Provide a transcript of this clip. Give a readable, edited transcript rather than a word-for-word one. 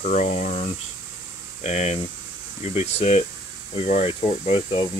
Arms, and you'll be set. We've already torqued both of them.